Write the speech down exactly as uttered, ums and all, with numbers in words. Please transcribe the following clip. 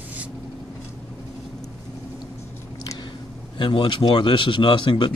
And once more, this is nothing but